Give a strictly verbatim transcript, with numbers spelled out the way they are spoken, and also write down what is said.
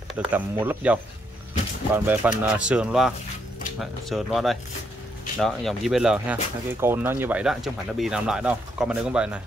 Được tầm một lớp dầu. Còn về phần uh, sườn loa, sườn loa đây. Đó, dòng gi bê lờ ha, cái côn nó như vậy đó chứ không phải nó bị làm lại đâu. Con bên đây cũng vậy này.